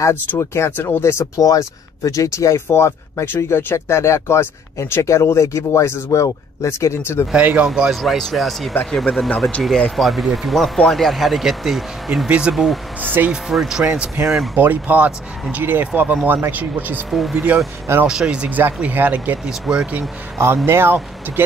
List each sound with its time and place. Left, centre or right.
0.1 s speech: left
1.4 s speech: left
7.3 s speech: centre
8.0 s speech: centre
12.3 s speech: centre
13.0 s speech: right
13.3 s speech: centre
14.5 s speech: right
17.1 s speech: centre
20.6 s speech: right